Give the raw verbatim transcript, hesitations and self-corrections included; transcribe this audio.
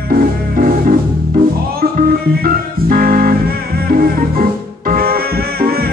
All things yes, yes.